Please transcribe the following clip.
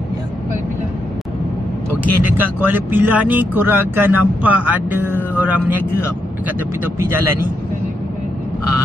Kuala Pilah. Okey, dekat Kuala Pilah ni korang akan nampak ada orang meniaga tau dekat tepi-tepi jalan ni.